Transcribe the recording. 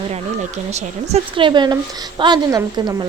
Like ചെയ്യണം, share ചെയ്യണം, subscribe ചെയ്യണം. അപ്പോൾ ആദ്യം നമുക്ക് നമ്മൾ